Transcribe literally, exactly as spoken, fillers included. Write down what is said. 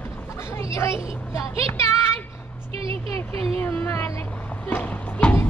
Jag hittar. Hittar! Skulle kunna. Skulle.